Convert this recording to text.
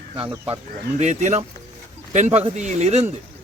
நாங்கள் பார்க்கிறோம். இன்றைய தினம் தென்பகுதியில் இருந்து